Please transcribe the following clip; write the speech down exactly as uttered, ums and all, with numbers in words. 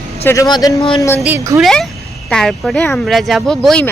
ছোট মদনমোহন মন্দির ঘুরে তারপরে আমরা যাব বইমেলা।